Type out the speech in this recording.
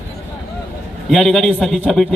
या ठिकाणी सतीच्या भेट.